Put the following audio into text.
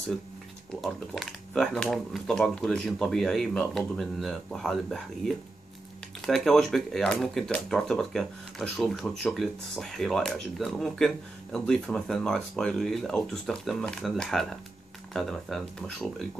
وأربطة. فإحنا هون طبعا كولاجين طبيعي برضه من طحالب بحرية، فكوجبة يعني ممكن تعتبر كمشروب hot chocolate صحي رائع جدا، وممكن نضيفها مثلا مع سبايرولينا أو تستخدم مثلا لحالها. هذا مثلا مشروب.